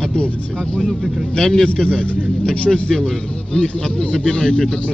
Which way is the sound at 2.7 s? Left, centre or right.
Right.